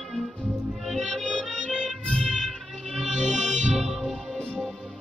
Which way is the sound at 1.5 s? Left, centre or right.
Right.